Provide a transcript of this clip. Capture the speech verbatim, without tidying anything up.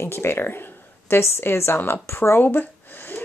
incubator. This is um, a probe.